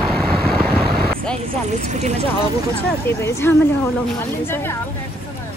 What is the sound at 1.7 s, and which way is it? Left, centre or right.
Speech, right.